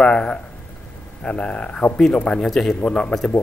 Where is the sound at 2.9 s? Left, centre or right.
Centre.